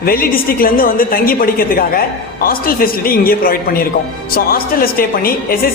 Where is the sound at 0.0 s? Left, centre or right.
Left.